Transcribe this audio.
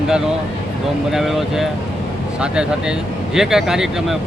તિરંગાનો dome બનાવેલો છે. સાથે સાથે જે કાંઈ કાર્યક્રમ.